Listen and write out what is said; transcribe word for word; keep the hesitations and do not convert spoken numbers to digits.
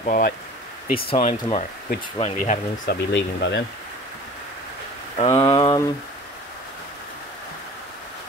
By like this time tomorrow, which won't be happening, so I'll be leaving by then. Um.